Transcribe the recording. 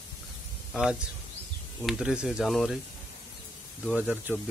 आज 29 ᱡᱟᱱᱩᱣᱟᱨᱤ 2024।